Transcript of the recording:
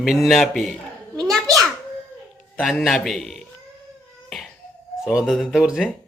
മിന്നാപ്പി. മിന്നാപ്പിയാ? തന്നാപ്പി. സ്വാതന്ത്ര്യത്തെ കുറിച്ച്.